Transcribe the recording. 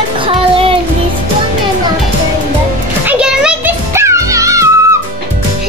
Color this one and after that, I'm gonna make this.